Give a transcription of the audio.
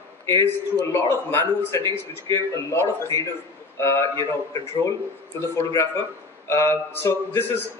is through a lot of manual settings which give a lot of creative control to the photographer. So this is